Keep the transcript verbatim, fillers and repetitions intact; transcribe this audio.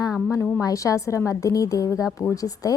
అమ్మను మహిషాసుర మర్దిని దేవిగా పూజిస్తే.